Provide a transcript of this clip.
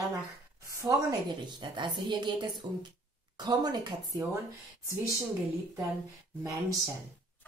Nach vorne gerichtet. Also hier geht es um Kommunikation zwischen geliebten Menschen.